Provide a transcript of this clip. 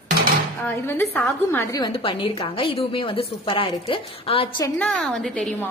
இது வந்து சாகு மாதிரி வந்து பண்ணிருக்காங்க. இதுவுமே வந்து சூப்பரா இருக்கு. சென்னா வந்து தெரியுமா?